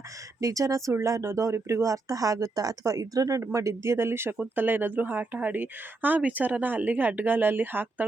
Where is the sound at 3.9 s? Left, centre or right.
Right.